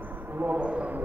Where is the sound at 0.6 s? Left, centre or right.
Centre.